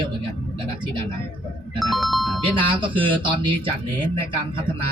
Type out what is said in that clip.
อะเหมือนกันนะครับที่ดานังนะครับเวียดนามก็คือตอนนี้จะเน้นในการพัฒนา